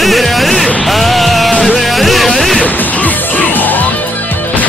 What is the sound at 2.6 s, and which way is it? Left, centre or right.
Music, left.